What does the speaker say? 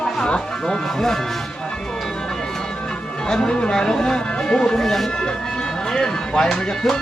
ลงเนี่ย ไอ้มืออยู่ไหนลงเนี่ยพูดมันยัง ไฟมันจะขึ้น